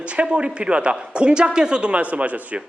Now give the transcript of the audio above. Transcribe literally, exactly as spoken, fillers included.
체벌이 필요하다. 공자께서도 말씀하셨어요.